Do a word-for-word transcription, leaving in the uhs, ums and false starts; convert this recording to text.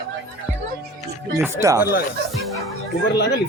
లిఫ్టా? Uber లాగా.